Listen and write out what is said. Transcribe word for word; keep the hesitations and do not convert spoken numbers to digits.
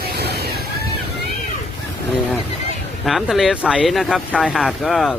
นี่ฮะ น้ำทะเลใสนะครับ ชายหาดก็